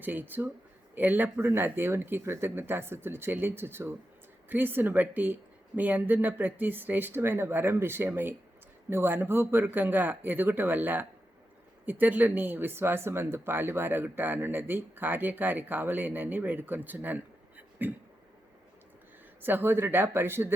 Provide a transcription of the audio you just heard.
చేయుచు, ఎల్లప్పుడూ నా దేవునికి కృతజ్ఞతాస్తుతులు చెల్లించుచు, క్రీస్తును బట్టి మీ అందున్న ప్రతి శ్రేష్టమైన వరం విషయమై నువ్వు అనుభవపూర్వకంగా ఎదుగుట వల్ల ఇతరులు నీ విశ్వాసమందు పాలివారగుట అనున్నది కార్యకారి కావలేనని వేడుకొనుచున్నాను. సహోదరుడా, పరిశుద్ధ.